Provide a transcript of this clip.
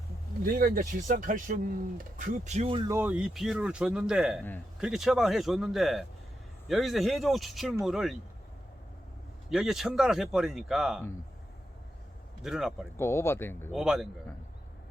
내가 이제 질산칼슘 그 비율로 이 비율을 줬는데 그렇게 처방을 해 줬는데 여기서 해조 추출물을 여기에 첨가를 해버리니까 늘어나 버린 거예요. 그 오버된 거예요. 오버된 거예요.